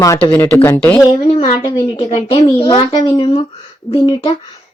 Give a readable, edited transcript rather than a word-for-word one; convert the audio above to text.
మాట వినుట కంటే దేవుని మాట వినుట కంటే మీ మాట వినుట.